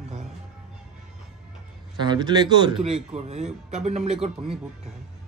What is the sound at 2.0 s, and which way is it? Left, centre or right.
Speech, centre.